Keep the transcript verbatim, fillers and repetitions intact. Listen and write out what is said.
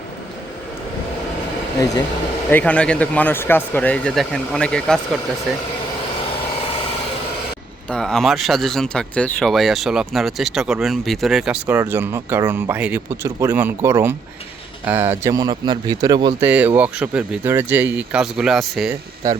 এই যে এইখানেও কিন্তু মানুষ কাজ করে, এই যে দেখেন অনেকে কাজ করতেছে। তা আমার সাজেশন থাকছে সবাই আসলে আপনারা চেষ্টা করবেন ভিতরের কাজ করার জন্য, কারণ বাইরে প্রচুর পরিমাণ গরম। যেমন আপনার ভিতরে বলতে ওয়ার্কশপের ভিতরে যে এই কাজগুলো আছে তার।